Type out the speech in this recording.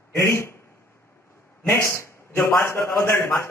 Ready? Next, જો 5 કરતા વધારે, 5.